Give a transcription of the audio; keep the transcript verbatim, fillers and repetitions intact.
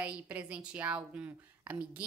Aí presentear algum amiguinho.